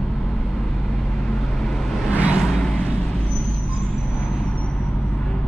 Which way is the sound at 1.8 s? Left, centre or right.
Centre.